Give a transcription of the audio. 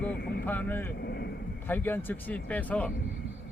그 봉판을 발견 즉시 빼서.